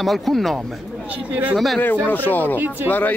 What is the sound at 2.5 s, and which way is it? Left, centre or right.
Speech, right.